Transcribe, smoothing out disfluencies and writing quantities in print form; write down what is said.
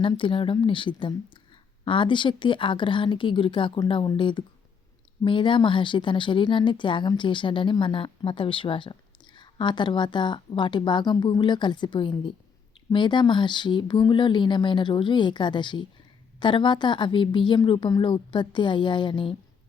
అన్నం తినడం నిషిద్ధం. ఆదిశక్తి ఆగ్రహానికి గురికాకుండా ఉండేందుకు మేధా మహర్షి తన శరీరాన్ని త్యాగం చేశాడని మన మత విశ్వాసం. ఆ తర్వాత వాటి భాగం భూమిలో కలిసిపోయింది. మేధా మహర్షి భూమిలో లీనమైన రోజు ఏకాదశి. తర్వాత అవి బియ్యం రూపంలో ఉత్పత్తి అయ్యాయని.